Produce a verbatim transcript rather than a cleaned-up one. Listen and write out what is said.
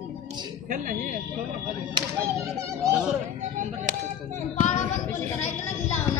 खेल नहीं है। पाड़ा बंद करा इतना खिलाओ।